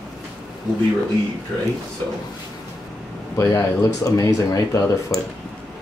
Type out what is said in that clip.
We'll be relieved, right? So. But yeah, it looks amazing, right? The other foot.